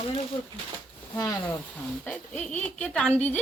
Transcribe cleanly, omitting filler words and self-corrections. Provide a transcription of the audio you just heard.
হ্যাঁ, তাই এই কে টান দি।